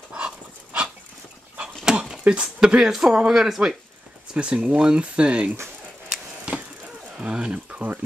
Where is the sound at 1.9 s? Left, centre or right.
Centre.